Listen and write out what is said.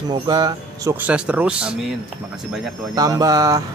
Semoga sukses terus. Amin. Makasih banyak doanya. Tambah.